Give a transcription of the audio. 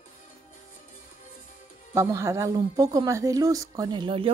Vamos a darle un poco más de luz con el óleo.